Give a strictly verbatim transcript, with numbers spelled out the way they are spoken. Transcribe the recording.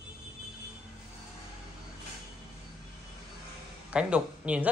Cánh đục nhìn rất.